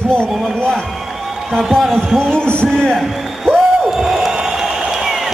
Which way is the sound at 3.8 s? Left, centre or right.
Centre.